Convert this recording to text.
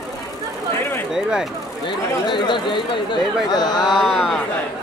जहीर भाई, जहीर भाई इधर, हाँ।